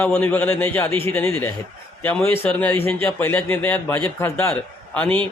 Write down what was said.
One विभागाला देण्याचे आदेशही त्यांनी दिले आहेत. त्यामुळे सरन्यायाधीशांच्या पहिल्याच निर्णयात भाजप खासदार आणि